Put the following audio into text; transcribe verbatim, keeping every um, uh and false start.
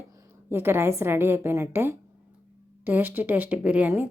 ఇక rice ready అయిపోయినట్టే. Tasty tasty biryani.